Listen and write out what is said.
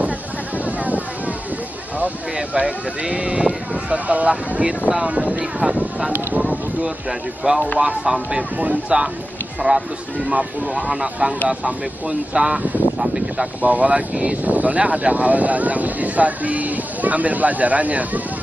Oke, baik. Jadi setelah kita melihat Candi Borobudur dari bawah sampai puncak, 150 anak tangga sampai puncak, sampai kita ke bawah lagi, sebetulnya ada hal yang bisa diambil pelajarannya.